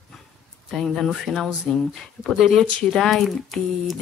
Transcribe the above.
Tá ainda no finalzinho. Eu poderia tirar e